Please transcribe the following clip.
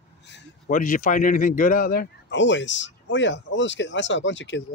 What, did you find anything good out there? Always. Oh yeah, all those kids. I saw a bunch of kids.